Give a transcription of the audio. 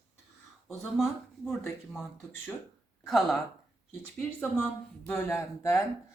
O zaman buradaki mantık şu. Kalan hiçbir zaman bölenden